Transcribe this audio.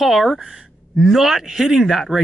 Car not hitting that right.